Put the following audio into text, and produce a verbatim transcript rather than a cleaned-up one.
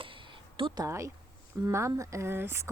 Tutaj mam